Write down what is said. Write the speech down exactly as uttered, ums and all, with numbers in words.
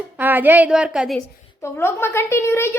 હા, જય દ્વારકાધીશ. તો વ્લોગમાં કન્ટિન્યુ રહીજો.